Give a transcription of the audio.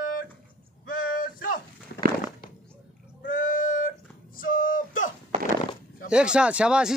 एक साथ शाबाश।